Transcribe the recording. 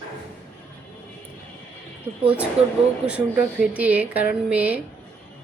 তো পোচ করব কুসুমটা ফেটিয়ে, কারণ মেয়ে।